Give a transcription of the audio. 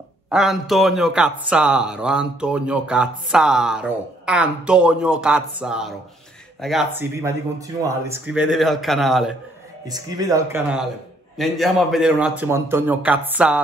Antonio Cazzaro, Antonio Cazzaro, Antonio Cazzaro. Ragazzi, prima di continuare, iscrivetevi al canale, iscrivetevi al canale. E andiamo a vedere un attimo Antonio Cazzaro.